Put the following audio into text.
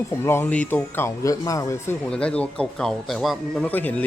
ผมรอรีตัวเก่าเยอะมากเลย ซึ่งผมจะได้ตัวเก่าๆ แต่ว่ามันไม่ค่อยเห็นรี